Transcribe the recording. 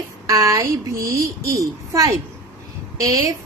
FIVE 5. F.